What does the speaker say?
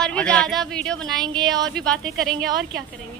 और भी ज़्यादा वीडियो बनाएंगे और भी बातें करेंगे और क्या करेंगे।